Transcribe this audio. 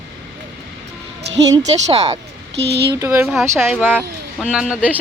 হিঞ্চে শাক কি ইউটিউবের ভাষায় বা অন্যান্য দেশে।